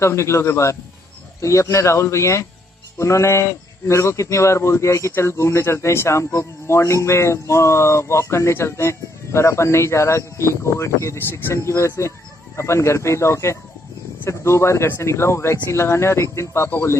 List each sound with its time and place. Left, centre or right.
0.0 s a man's voice: left
11.1 s a man's voice: left